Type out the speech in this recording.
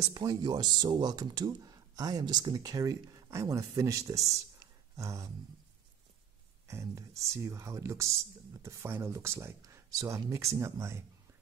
This point, you are so welcome to. I am just going to carry, I want to finish this and see how it looks, what the final looks like. So I'm mixing up my